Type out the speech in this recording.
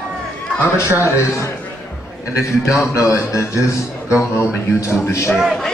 I'm gonna try this, and if you don't know it, then just go home and YouTube the shit.